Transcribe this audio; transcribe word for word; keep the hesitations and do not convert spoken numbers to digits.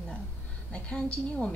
了。来看今天我们。